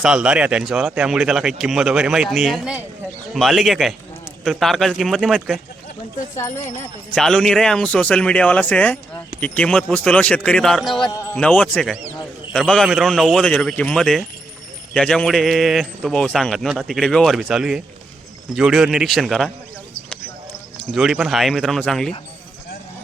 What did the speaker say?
चालदार आहे त्यांच्यावाला, त्यामुळे त्याला काही किंमत वगैरे माहीत नाही आहे. मालिक आहे काय तर तारकाची किंमत नाही माहीत काय? पण तो चालू आहे ना. चालू नाही रे, आम सोशल मीडियावाला से की किंमत पुसतलो शेतकरी तार. 90. 90 से काय? तर बघा मित्रांनो, 90,000 रुपये किंमत आहे. त्याच्यामुळे तो भाऊ सांगत नव्हता. तिकडे व्यवहार बी चालू आहे. जोडीवर निरीक्षण करा. जोडी पण आहे मित्रांनो चांगली.